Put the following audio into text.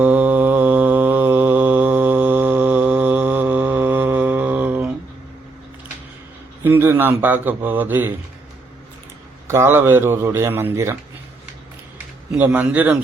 இன்று நாம் பார்க்க போவது காலபைரவருடைய மந்திரம். இந்த மந்திரம்.